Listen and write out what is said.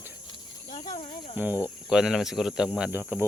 Mo kuha na naman siguro tag mga duha ka.